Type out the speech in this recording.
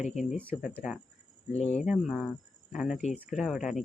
అడిగింది సుభద్ర. లేదమ్మా, నన్ను తీసుకురావడానికి.